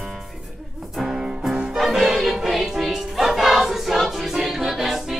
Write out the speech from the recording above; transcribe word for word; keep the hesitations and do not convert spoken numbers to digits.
A million paintings, a thousand sculptures in the best.